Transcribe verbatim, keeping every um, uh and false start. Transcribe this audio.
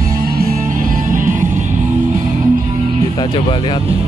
Kita coba lihat.